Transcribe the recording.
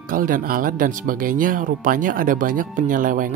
Dan alat dan sebagainya, rupanya ada banyak penyelewengan.